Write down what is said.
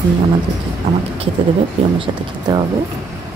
আমাকে খেতে দেবে, প্রিয়মের সাথে খেতে হবে।